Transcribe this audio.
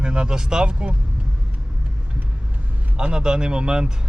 На доставку. А на даний момент.